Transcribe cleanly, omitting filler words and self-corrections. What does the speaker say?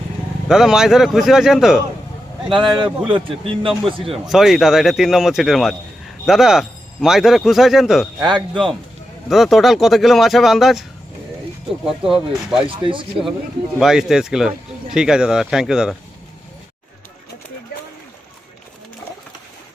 দাদা, মাছ ধরে খুশি হয়েছেন তো? না না, এটা ভুল হচ্ছে, 3 নম্বর সিটের মাছ। সরি দাদা, এটা 3 নম্বর সিটের মাছ। দাদা, মাছ ধরে খুশি হয়েছেন তো? একদম। দাদা, টোটাল কত কিলো মাছ হবে আন্দাজ? এই তো কত হবে, 22-23 কিলো হবে। 22-23 কিলো। ঠিক আছে দাদা, thank you দাদা।